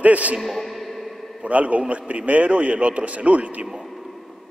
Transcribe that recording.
Décimo. Por algo uno es primero y el otro es el último.